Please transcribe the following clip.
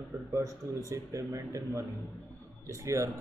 Prefers to receive payment in money. इसलिए हर।